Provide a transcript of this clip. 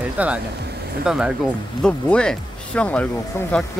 일단 아니야. 일단 말고 너 뭐해? PC방 말고 평소 학교.